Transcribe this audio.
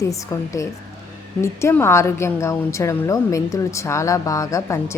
తీసుకుంటే నిత్యం ఆరోగ్యంగా ఉంచడంలో మెంతులు చాలా బాగా పనిచేస్తాయి.